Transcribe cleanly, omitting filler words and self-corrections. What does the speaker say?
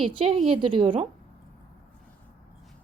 İyice yediriyorum.